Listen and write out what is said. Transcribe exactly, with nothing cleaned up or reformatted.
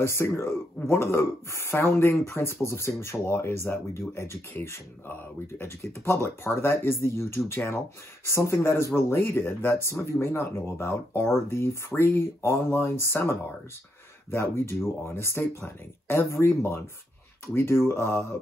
One of the founding principles of Signature Law is that we do education. Uh, we do educate the public. Part of that is the YouTube channel. Something that is related that some of you may not know about are the free online seminars that we do on estate planning. Every month, we do uh,